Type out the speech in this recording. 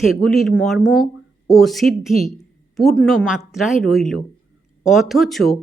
সেগুলির মর্ম ও সিদ্ধি পূর্ণ মাত্রায় রইল। অথচ।